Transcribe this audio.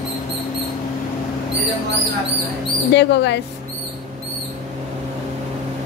देखो गाइस।